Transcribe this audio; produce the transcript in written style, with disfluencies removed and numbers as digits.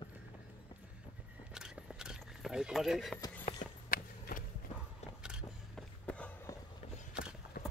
Allez, courage, allez.